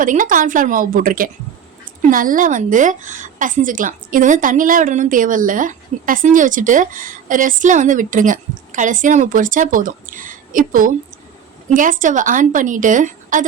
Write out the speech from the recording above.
பார்த்திங்கன்னா கார்ன்ஃப்ளவர் மாவு போட்டிருக்கேன். நல்லா வந்து பிசைஞ்சுக்கலாம். இது வந்து தண்ணிலாம் விடணும் தேவையில்லை. பிசைஞ்சு வச்சுட்டு ரெஸ்ட்டில் வந்து விட்டுருங்க. கடைசியாக நம்ம பொரிச்சா போதும். இப்போது கேஸ் ஸ்டவ்வை ஆன் பண்ணிவிட்டு அது.